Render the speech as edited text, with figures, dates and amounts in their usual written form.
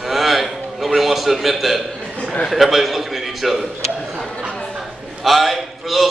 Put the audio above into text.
All right, nobody wants to admit that. Everybody's looking at each other. All right, for those